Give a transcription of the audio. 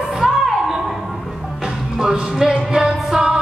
Sun! Mushnik and Son.